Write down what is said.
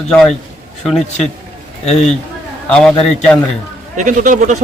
জয় সুনিশ্চিত এই আমাদের এই কেন্দ্রে। এখানে টোটাল ভোটার।